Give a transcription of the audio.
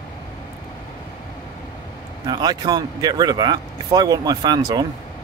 Now I can't get rid of that. If I want my fans on,